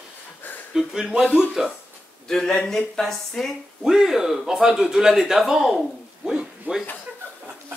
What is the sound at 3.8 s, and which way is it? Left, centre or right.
A man's voice, centre.